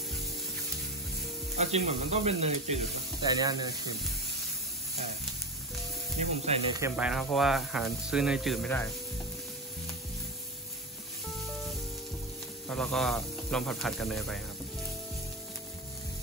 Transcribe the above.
เอาจริงเหมือนมันต้องเป็นเนยจืดแต่อันนี้เนยเค็ม ใช่ นี่ผมใส่เนยเค็มไปนะครับเพราะว่าหาซื้อเนยจืดไม่ได้ แล้วเราก็ลองผัดๆกันเนยไปครับ